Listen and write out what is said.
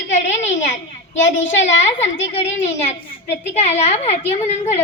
नेण्यात, या देशाला समतेकडे नेण्यात, प्रत्येकाला भारतीय म्हणून घडवण्यात.